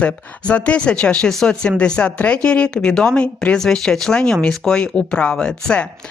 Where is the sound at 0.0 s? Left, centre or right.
Centre.